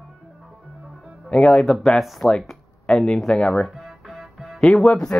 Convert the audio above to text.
And get like the best like ending thing ever. He whips